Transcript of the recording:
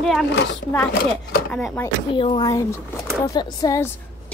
I'm gonna smack it and it might be aligned. So if it says.